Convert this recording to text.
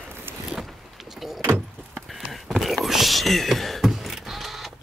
Oh shit.